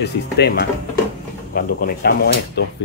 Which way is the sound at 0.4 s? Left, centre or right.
Left.